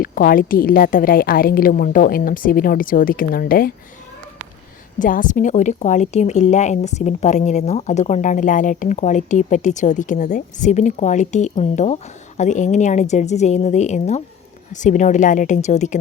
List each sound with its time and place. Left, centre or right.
0.0 s a woman's voice: left
4.9 s a woman's voice: left